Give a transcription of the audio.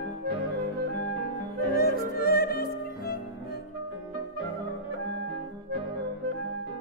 Hörst du das Klimpern?